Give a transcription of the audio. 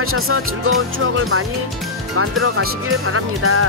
하셔서 즐거운 추억을 많이 만들어 가시길 바랍니다.